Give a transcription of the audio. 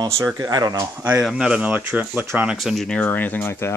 Circuit. I don't know. I'm not an electronics engineer or anything like that.